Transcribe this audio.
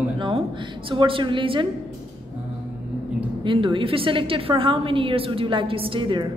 No. So what's your religion? Hindu. Hindu. If you selected, for how many years would you like to stay there?